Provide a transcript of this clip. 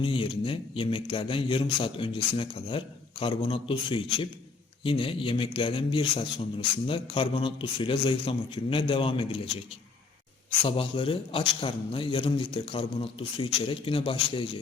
Yerine yemeklerden yarım saat öncesine kadar karbonatlı su içip yine yemeklerden bir saat sonrasında karbonatlı suyla zayıflama kürüne devam edilecek. Sabahları aç karnına yarım litre karbonatlı su içerek güne başlayacağız.